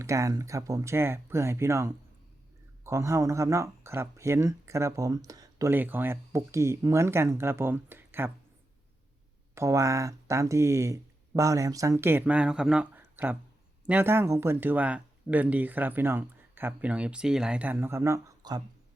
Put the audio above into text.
การครับผมแชร์เพื่อให้พี่น้อง ของเฮาเนาะครับเนาะครับเห็นครับผมตัวเลขของแอดปุกกี้เหมือนกันครับผมครับ เพราะว่าตามที่บ่าวแหลมสังเกตมาเนาะครับเนาะครับ แนวทางของเพิ่นถือว่าเดินดีครับพี่น้องครับพี่น้อง FC หลายท่านเนาะครับเนาะครับ